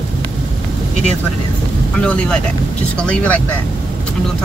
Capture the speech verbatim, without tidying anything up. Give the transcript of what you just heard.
It is what it is. I'm gonna leave it like that. Just gonna leave it like that. I'm gonna